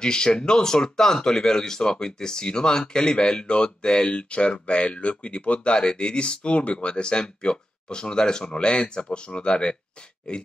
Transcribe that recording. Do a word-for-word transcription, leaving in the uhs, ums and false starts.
Agisce non soltanto a livello di stomaco e intestino, ma anche a livello del cervello e quindi può dare dei disturbi come ad esempio possono dare sonnolenza, possono dare.